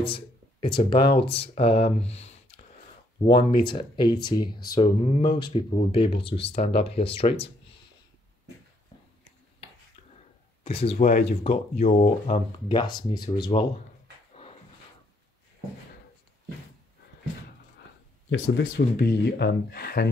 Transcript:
It's about 1.80 meter, so most people will be able to stand up here straight. This is where you've got your gas meter as well. Yeah, so this would be handy.